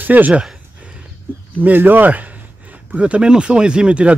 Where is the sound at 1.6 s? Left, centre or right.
Right.